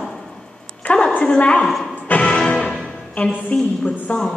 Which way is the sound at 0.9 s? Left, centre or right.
Left.